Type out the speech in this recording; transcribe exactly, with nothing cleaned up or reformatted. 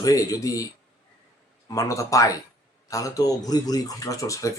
হয়ে যদি মান্যতা পায়, তাহলে তো ভুরি ভুরি কন্ট্রাকচুয়াল।